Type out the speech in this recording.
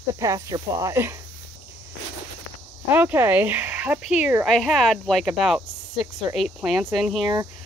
The pasture plot. Okay, up here I had like about 6 or 8 plants in here.